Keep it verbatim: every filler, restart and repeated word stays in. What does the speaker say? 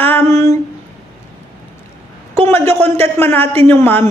Um, kung magko-content man natin yung mommy,